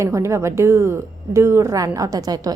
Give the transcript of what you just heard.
เป็นคนที่แบบว่าดื้อดื้อรั้นเอาแต่ใจตัว